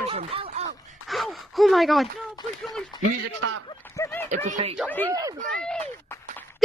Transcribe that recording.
Oh my god. Music stop. It's a fake.